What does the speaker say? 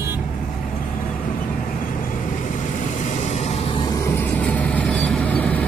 (no speech)